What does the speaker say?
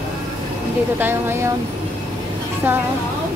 Dito tayo ngayon sa